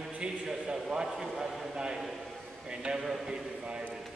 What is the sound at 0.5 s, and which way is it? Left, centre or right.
A man's voice, centre.